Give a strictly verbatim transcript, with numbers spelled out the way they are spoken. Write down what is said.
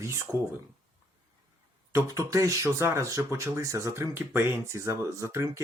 Військовим. Тобто те, що зараз вже почалися затримки пенсій, затримки.